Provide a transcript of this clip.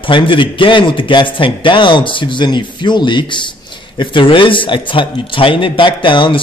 Primed it again with the gas tank down to see if there's any fuel leaks. If there is, you tighten it back down.